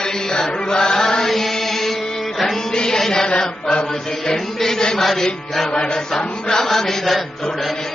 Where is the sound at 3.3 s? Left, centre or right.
Left.